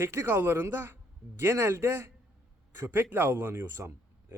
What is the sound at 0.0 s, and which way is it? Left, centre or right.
Speech, right.